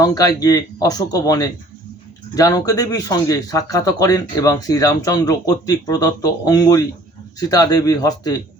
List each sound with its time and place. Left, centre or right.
0.0 s speech: centre